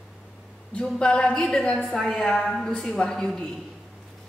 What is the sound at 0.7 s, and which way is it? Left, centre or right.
A woman's voice, centre.